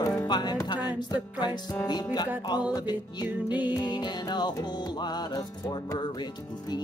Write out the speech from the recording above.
Five times the price. We've got all of it you need and a whole lot of corporate greed.